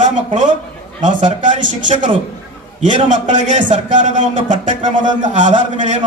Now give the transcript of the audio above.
ಮಕ್ಕಳು, ನಾವು ಸರ್ಕಾರಿ ಶಿಕ್ಷಕರು ಏನು ಮಕ್ಕಳಿಗೆ ಸರ್ಕಾರದ ಒಂದು ಪಠ್ಯಕ್ರಮದ ಆಧಾರದ ಮೇಲೆ ಏನು.